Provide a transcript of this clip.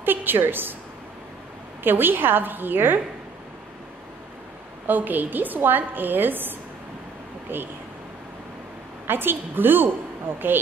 Pictures. Okay, we have here. Okay, this one is, okay, I think glue. Okay.